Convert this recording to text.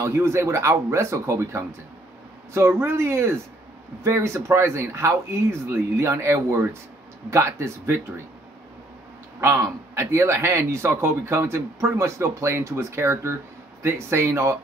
He was able to outwrestle Colby Covington. So it really is very surprising how easily Leon Edwards got this victory. At the other hand, you saw Colby Covington pretty much still playing to his character, saying all